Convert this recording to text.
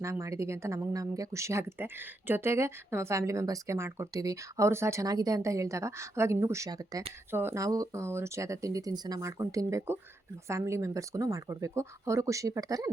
ಚೆನ್ನಾಗಿ ಮಾಡಿದ್ದೀವಿ ಅಂತ ನಮಗೆ ಖುಷಿ ಆಗುತ್ತೆ. ಜೊತೆಗೆ ನಮ್ಮ ಫ್ಯಾಮಿಲಿ ಮೆಂಬರ್ಸ್ಗೆ ಮಾಡಿಕೊಡ್ತೀವಿ, ಅವರು ಸಹ ಚೆನ್ನಾಗಿದೆ ಅಂತ ಹೇಳಿದಾಗ ಅವಾಗ ಇನ್ನೂ ಖುಷಿ ಆಗುತ್ತೆ. ಸೊ ನಾವು ರುಚಿಯಾದ ತಿಂಡಿ ತಿನಿಸನ್ನು ಮಾಡ್ಕೊಂಡು ತಿನ್ನಬೇಕು, ನಮ್ಮ ಫ್ಯಾಮಿಲಿ ಮೆಂಬರ್ಸ್ಗೂ ಮಾಡಿಕೊಡ್ಬೇಕು, ಅವರು ಖುಷಿ ಪಡ್ತಾರೆ.